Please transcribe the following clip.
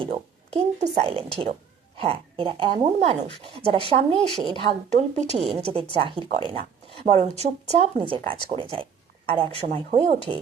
Hero, কিন্তু silent hero. হ্যাঁ, এরা এমন মানুষ যারা সামনে এসে ঢাকঢোল পিটিয়ে নিজেদের জাহির করে না, বরং চুপচাপ নিজের কাজ করে যায় আর এক সময় হয়ে ওঠে।